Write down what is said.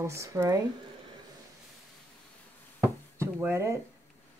Spray to wet it.